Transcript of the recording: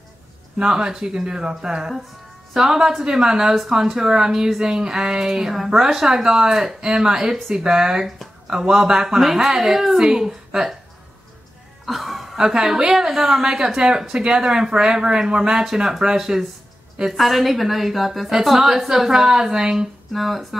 Not much you can do about that. So I'm about to do my nose contour. I'm using a brush I got in my Ipsy bag a while back when I had Ipsy. But okay, we haven't done our makeup together in forever, and we're matching up brushes. I didn't even know you got this. It's not surprising. No, it's not.